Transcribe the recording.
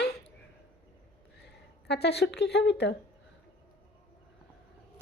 কাঁচা শুটকি খাবি তো?